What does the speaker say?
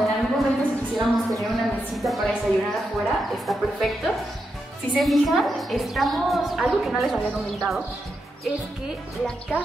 En algún momento si quisiéramos tener una mesita para desayunar afuera, está perfecto. Si se fijan, estamos, algo que no les había comentado, es que la casa